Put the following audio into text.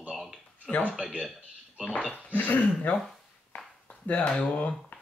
Dag fra oss begge, på en måte. Ja. Det er jo.